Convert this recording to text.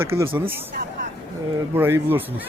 Takılırsanız burayı bulursunuz.